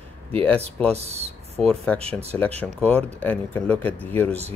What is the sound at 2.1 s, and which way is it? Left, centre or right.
Speech, centre.